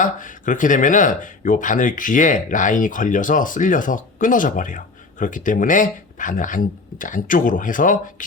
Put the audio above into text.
그렇게 되면은 요 바늘 귀에 라인이 걸려서 쓸려서 끊어져 버려요. 그렇기 때문에 바늘 안쪽으로 해서.